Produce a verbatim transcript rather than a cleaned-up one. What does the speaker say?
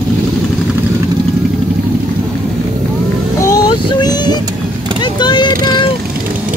Oh, sweet! Kyk daar jy nou.